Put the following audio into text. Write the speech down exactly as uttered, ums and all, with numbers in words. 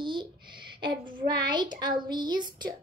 And write a list.